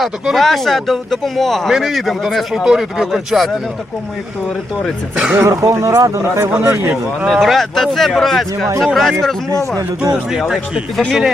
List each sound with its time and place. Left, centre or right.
0.0 s speech: centre
5.1 s speech: centre
5.4 s speech: right
7.3 s speech: centre
9.7 s speech: right
10.5 s speech: centre